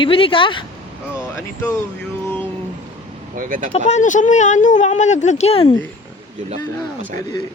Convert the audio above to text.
Bibili ka? Oo, ano ito, yung Magagandang Paano sa mo yan? Ano? Baka malaglag yan. Julak na kasama. Pwede.